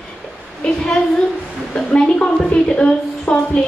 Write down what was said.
It has many competitors for playing.